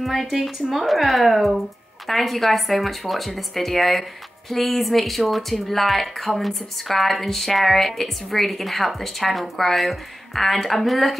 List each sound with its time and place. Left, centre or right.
0.0 s speech: centre